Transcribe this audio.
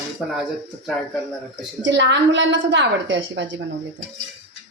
मी पण आजच ट्राय करणार आहे कशी. म्हणजे लहान मुलांना सुद्धा आवडते अशी भाजी बनवली तर.